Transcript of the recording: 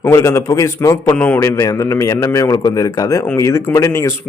உங்களுக்கு அந்த புகை ஸ்மோக் பண்ணும் அப்படின்ற எண்ணமே உங்களுக்கு வந்து இருக்காது. உங்கள் இதுக்கு முன்னாடி நீங்கள்